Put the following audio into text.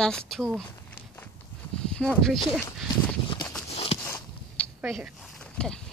That's two more over here. Right here. Okay.